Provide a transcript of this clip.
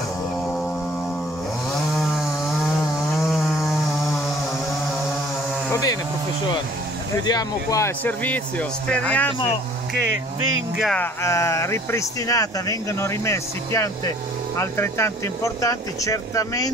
Va bene, professore, chiudiamo qua il servizio. Speriamo che venga ripristinata, vengano rimessi piante altrettanto importanti, certamente.